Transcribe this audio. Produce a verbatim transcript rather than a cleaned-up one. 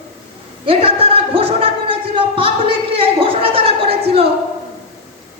এটা তারা ঘোষণা করেছিল, পাবলিকলি এই ঘোষণা তারা করেছিল।